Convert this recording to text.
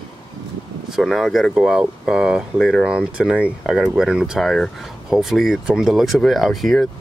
So now I gotta go out later on tonight. I gotta go get a new tire. Hopefully, from the looks of it out here,